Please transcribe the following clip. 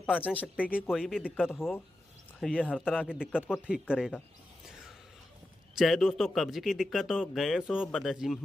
पाचन शक्ति की कोई भी दिक्कत हो, ये हर तरह की दिक्कत को ठीक करेगा। चाहे दोस्तों कब्ज की दिक्कत हो, गैस हो,